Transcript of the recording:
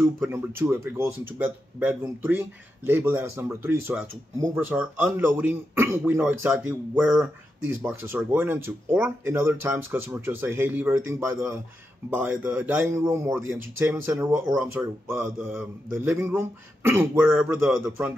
Put number 2. If it goes into bedroom 3, label that as number 3. So as movers are unloading, we know exactly where these boxes are going into. Or in other times, customers just say, hey, leave everything by the dining room or the entertainment center, or I'm sorry, the living room, wherever the front